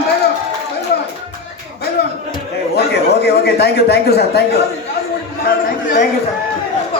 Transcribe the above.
Okay okay okay, thank you, thank you sir, thank you sir, thank you, thank you sir.